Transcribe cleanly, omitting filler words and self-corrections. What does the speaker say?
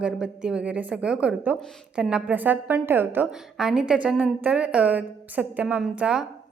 अगरबत्ती वगैरे सगळं करतो, त्यांना प्रसाद पण ठेवतो आणि त्याच्यानंतर सत्यम आमचा.